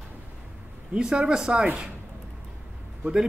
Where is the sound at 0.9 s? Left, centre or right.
Centre.